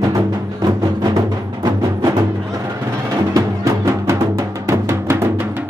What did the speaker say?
(no speech)